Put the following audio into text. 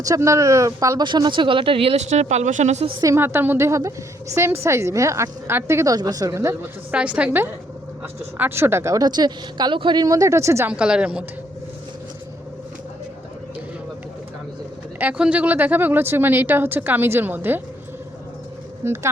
হচ্ছে আপনার পাল বসানো আছে, গলাটা রিয়েল স্টোনের পাল বসানো আছে, সেম হাতার মধ্যে হবে, সেম সাইজ ভাইয়া, 8 থেকে 10 বছরের মধ্যে। প্রাইস থাকবে 800 টাকা। ওটা হচ্ছে কালো খড়ির মধ্যে, এটা হচ্ছে জাম কালারের মধ্যে। এখন যেগুলো দেখাবে এগুলো হচ্ছে মানে এটা হচ্ছে কামিজের মধ্যে।